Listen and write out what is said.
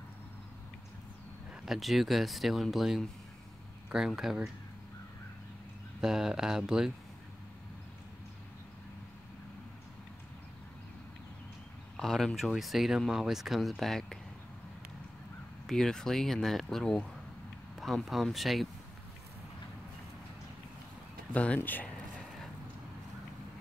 Ajuga still in bloom, ground cover. The blue. Autumn Joy Sedum always comes back beautifully in that little pom-pom shaped bunch.